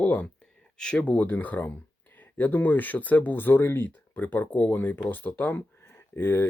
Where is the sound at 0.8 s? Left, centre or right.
Centre.